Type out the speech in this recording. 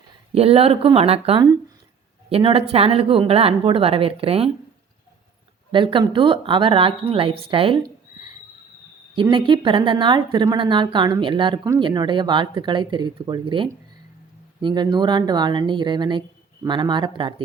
எல்லோருக்கும் வணக்கம். என்னோட சேனலுக்கு உங்களை அன்போடு வரவேற்கிறேன். Welcome to our rocking lifestyle. இன்றைக்கி பிறந்த நாள், திருமண நாள் காணும் எல்லாருக்கும் என்னுடைய வாழ்த்துக்களை தெரிவித்துக் கொள்கிறேன். நீங்கள் நூறாண்டு வாழன்னு இறைவனை மனமாற பிரார்த்தி.